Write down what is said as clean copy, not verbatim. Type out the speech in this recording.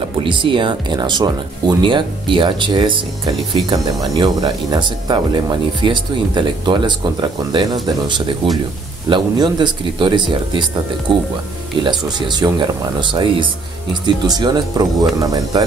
La policía en la zona. UNIAC y HS califican de maniobra inaceptable manifiesto de intelectuales contra condenas del 11 de julio. La Unión de Escritores y Artistas de Cuba y la Asociación Hermanos Saíz, instituciones progubernamentales.